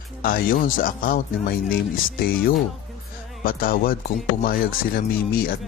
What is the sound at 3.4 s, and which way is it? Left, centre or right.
Speech, left.